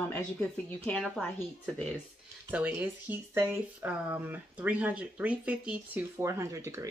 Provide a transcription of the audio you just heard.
As you can see, you can apply heat to this. So it is heat safe, 350 to 400 degrees.